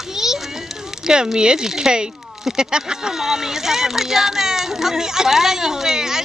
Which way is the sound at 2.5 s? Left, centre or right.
Centre.